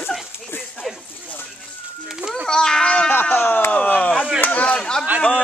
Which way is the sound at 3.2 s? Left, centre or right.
Left.